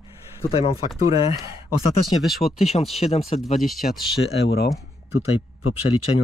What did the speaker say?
Tutaj mam fakturę. Ostatecznie wyszło 1723 euro. Tutaj po przeliczeniu.